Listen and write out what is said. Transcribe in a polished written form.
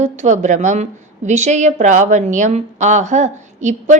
பிரமம், விஷய பிராவண்யம் ஆக இப்படி.